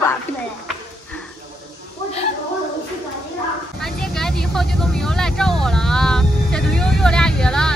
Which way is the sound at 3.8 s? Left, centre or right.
Centre.